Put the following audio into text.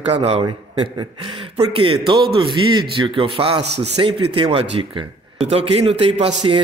Canal, hein? Porque todo vídeo que eu faço sempre tem uma dica. Então quem não tem paciência